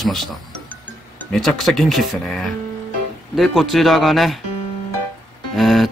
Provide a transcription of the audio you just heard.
しました。めちゃくちゃ元気ですよね。で、こちらがね、